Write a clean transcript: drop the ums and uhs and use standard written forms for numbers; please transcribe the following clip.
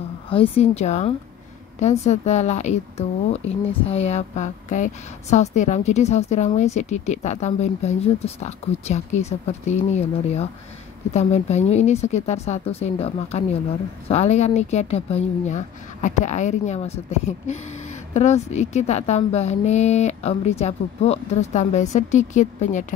Hoisinjang. Dan setelah itu ini saya pakai saus tiram. Jadi saus tiramnya sedikit tak tambahin banyu, terus tak gojaki seperti ini ya, Lur, ya. Ditambahin banyu ini sekitar 1 sendok makan ya, Lur, soalnya kan ini ada banyunya, ada airnya maksudnya. Terus iki tak tambah nih merica bubuk, terus tambah sedikit penyedap.